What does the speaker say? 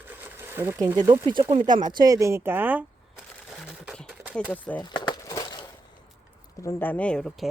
이렇게 이제 높이 조금 이따 맞춰야 되니까 이렇게 해줬어요. 그런 다음에 이렇게.